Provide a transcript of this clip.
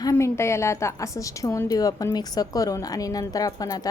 10 मिनटं याला आता असंच ठेवून देऊ आपण मिक्स करून आणि नंतर आपण आता.